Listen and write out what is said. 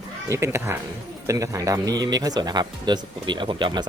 นี่เป็นกระถางดำนี่ไม่ค่อยสวยนะครับ โดยปกติแล้วผมจะเอามาใส่